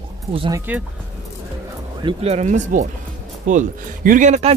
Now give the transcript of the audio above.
O'ziniki lyuklarimiz bor. Bo'ldi. Yurgani qancha?